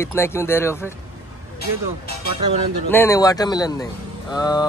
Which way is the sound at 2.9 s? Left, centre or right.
Centre.